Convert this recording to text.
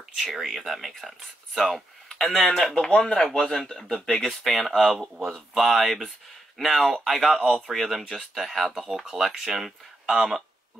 Cherry, if that makes sense. So, and then the one that I wasn't the biggest fan of was Vibez. Now, I got all three of them just to have the whole collection.